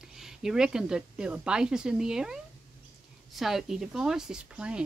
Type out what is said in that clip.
He reckoned that there were baiters in the area, so he devised this plan.